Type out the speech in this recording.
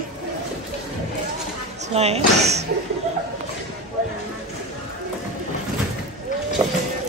It's nice.